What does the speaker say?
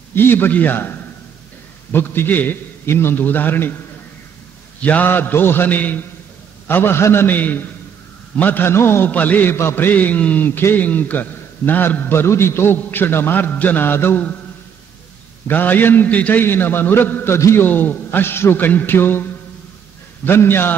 ಈ ಬಗೆಯ ಭಕ್ತಿಗೆ ಇನ್ನೊಂದು ಉದಾಹರಣೆ. ಯಾ ದೋಹನೆ ಅವಹನನೆ ಮಥನೋಪಲೇಪ ಪ್ರೇಂಖೇಂಕ ನಾರ್ಬರುದಿತೋಕ್ಷಣ ಮಾರ್ಜನಾದೌ ಗಾಯಂತಿ ಚೈನಮನುರಕ್ತ ಧಿಯೋ ಅಶ್ರುಕಂಠ್ಯೋ ಧನ್ಯ.